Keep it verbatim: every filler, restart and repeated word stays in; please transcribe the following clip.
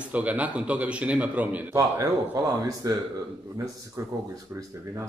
Toga, nakon toga više nema promjene. Pa evo, hvala vam, vi ste, ne znam se ko je koliko iskoristio, vi nas.